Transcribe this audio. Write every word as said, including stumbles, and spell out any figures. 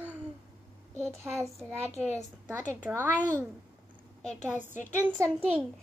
It has letters, not a drawing. It has written something.